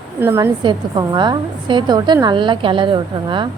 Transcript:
இந்த மாதிரி சேர்த்துக்கோங்க. சேர்த்து விட்டு நல்லா கிளறி விட்ருங்க.